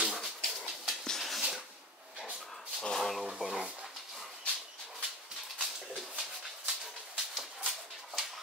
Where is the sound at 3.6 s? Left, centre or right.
Right.